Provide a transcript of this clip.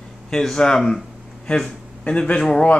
His individual role.